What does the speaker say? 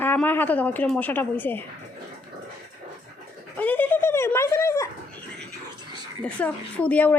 আর আমার হাতে দেখো কিরকম মশাটা বইছে। ওই মারিছে মারিছে, দেখছো, ফু দিয়া।